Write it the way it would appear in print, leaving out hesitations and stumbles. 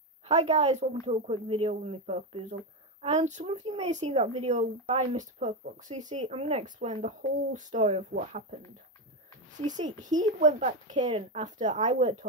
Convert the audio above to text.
Hi guys, welcome to a quick video with me, Pokeboozle. And some of you may have seen that video by Mr. Pokebox. So you see, I'm going to explain the whole story of what happened. So you see, he went back to Caden after I worked.